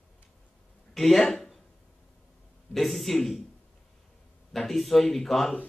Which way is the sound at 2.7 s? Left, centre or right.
Centre.